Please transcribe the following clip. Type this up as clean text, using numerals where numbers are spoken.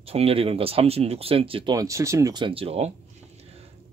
총열이 그러니까 36cm 또는 76cm로.